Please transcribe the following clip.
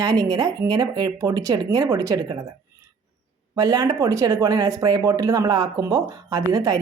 ഞാനിങ്ങനെ പൊടിച്ചെടുക്കണത്. വല്ലാണ്ട് പൊടിച്ചെടുക്കുവാണെങ്കിൽ സ്പ്രേ ബോട്ടിൽ നമ്മളാക്കുമ്പോൾ അതിൽ നിന്ന് തരി.